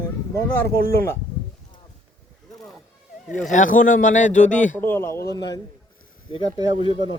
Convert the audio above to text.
মনে আর করলো না। ঠিক আছে? এখন মানে যদি ছোটবেলা ওদের নাই, বেকার টাকা পয়সা।